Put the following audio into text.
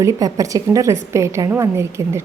Pepper ചിക്കന്റെ recipe ആയിട്ടാണ് വന്നിരിക്കുന്നത്.